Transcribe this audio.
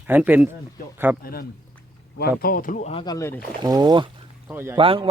ให้มันเป็น นั่นเจาะ ครับ ไอ้นั่น วางท่อทะลุหากันเลยนี่ โอ้ ท่อใหญ่ วาง